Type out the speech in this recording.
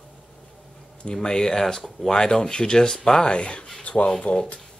You may ask, why don't you just buy 12 volt?